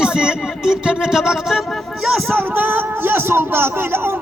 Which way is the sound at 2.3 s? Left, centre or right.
Right.